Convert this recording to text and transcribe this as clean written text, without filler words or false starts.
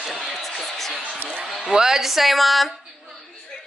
What'd you say, Mom?